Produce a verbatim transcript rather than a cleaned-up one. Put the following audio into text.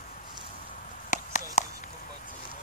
Celebration.